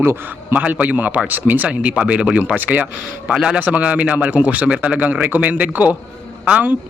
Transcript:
Mahal pa yung mga parts. Minsan hindi pa available yung parts. Kaya paalala sa mga minamahal kong customer, talagang recommended ko ang